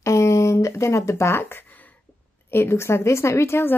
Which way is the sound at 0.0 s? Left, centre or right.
Left.